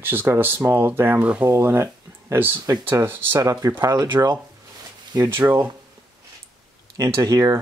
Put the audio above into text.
Which has got a small diameter hole in it, as like to set up your pilot drill. You drill into here.